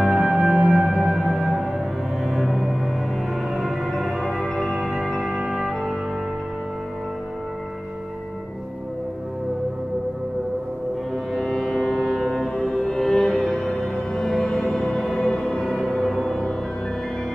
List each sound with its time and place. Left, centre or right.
0.0 s music: centre
11.4 s a sound: centre
12.0 s ship: centre
12.3 s music: centre